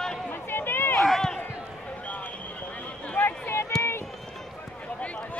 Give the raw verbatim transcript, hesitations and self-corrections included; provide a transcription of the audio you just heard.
Come on, Sandy! Good work, Sandy!